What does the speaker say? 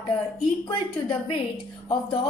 Equal to the weight of the